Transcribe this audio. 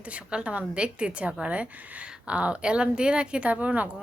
সকালটা আমার দেখতে ইচ্ছা করে। অ্যালার্ম দিয়ে রাখি, তারপর না।